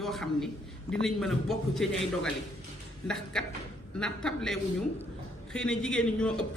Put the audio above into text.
Yoo xam ni dinañ mën a bokk ci ñay dogali, ndax kat na tablewuñu, xëy na jigéen ñi ñoo ëpp.